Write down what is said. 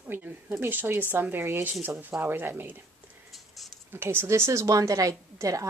Let me show you some variations of the flowers I made. Okay, so this is one that